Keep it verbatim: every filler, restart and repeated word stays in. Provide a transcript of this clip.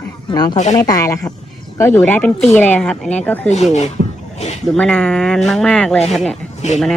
น้องเขาก็ไม่ตายแล้วครับ ก็อยู่ได้เป็นปีเลยครับ อันนี้ก็คืออยู่ อยู่มานานมาก ๆเลยครับเนี่ย อยู่มานาน